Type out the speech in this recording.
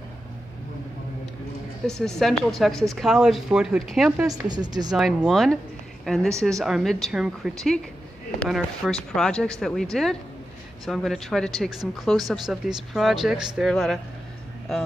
This is Central Texas College, Fort Hood campus. This is Design 1, and this is our midterm critique on our first projects that we did. So I'm going to try to take some close-ups of these projects. There are a lot of